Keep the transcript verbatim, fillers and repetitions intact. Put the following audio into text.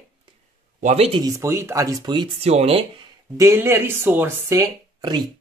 o avete a disposizione delle risorse ricche.